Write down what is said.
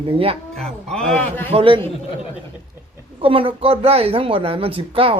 อย่างเงี้ย ครับอ๋อ เขาเล่น ก็มันก็ได้ทั้งหมดนะมัน19